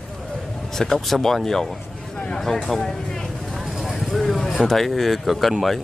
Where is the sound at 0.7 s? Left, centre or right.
Centre.